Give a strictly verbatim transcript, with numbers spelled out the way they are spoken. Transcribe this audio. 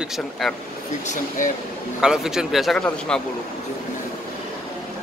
Vixion R. Vixion R. Kalau Vixion biasa kan seratus lima puluh.